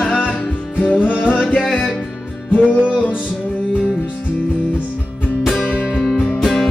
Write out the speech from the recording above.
I could get oh so used to this.